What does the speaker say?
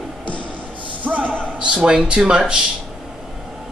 Swing too much.